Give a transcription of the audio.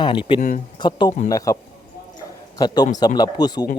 นี่เป็นข้าวต้มนะครับ ข้าวต้มสำหรับผู้สูง